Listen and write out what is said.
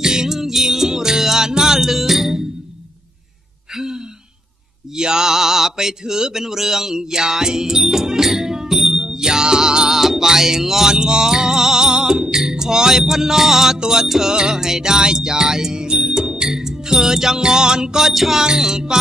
หญิงยิงเรือน่าลืม อย่าไปถือเป็นเรื่องใหญ่ อย่าไปงอนงอ คอยพนอตัวเธอให้ได้ใจ เธอจะงอนก็ช่างไป